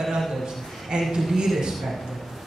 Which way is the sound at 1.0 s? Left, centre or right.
Centre.